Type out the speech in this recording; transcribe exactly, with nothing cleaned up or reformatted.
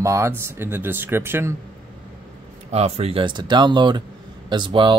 Mods in the description uh, for you guys to download, as well.